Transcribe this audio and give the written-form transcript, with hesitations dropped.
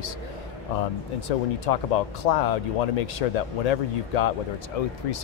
And so when you talk about cloud, you want to make sure that whatever you've got, whether it's O365,